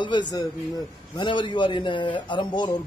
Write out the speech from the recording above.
Always, whenever you are in Arambol or